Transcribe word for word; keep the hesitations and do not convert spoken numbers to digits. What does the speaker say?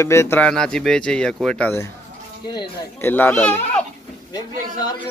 बे त्रै नाची बेचे या क्वेटा दे। ए लाड वाले।